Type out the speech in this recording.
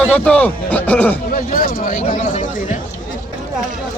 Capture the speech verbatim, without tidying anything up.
কত?